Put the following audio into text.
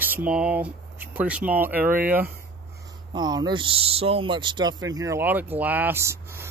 Small, pretty small area. There's so much stuff in here, a lot of glass.